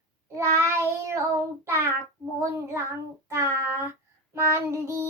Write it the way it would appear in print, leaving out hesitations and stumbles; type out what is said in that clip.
ไหลลงจากบนลังกา มันลี